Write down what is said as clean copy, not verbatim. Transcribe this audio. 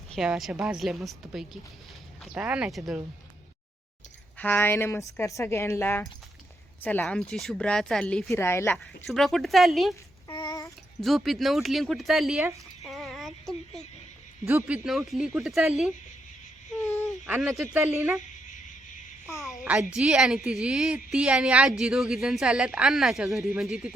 ह्या अशा भाजल्या मस्तपैकी, आता आणायच्या दळून. हाय, नमस्कार सगळ्यांना. चला, आमची शुभ्रा चालली फिरायला. शुभ्रा कुठे चालली? झोपीतनं उठली आणि कुठे चालली या? झोपीतनं उठली, कुठे चालली? अण्णाच्यात चालली ना? आजी आणि तिची ती आणि आजी दोघी जण चालल्यात अण्णाच्या घरी, म्हणजे तिथे.